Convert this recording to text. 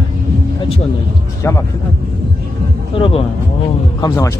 잘 찍었네. 기가 막힌다. 여러분, 감상하십시오.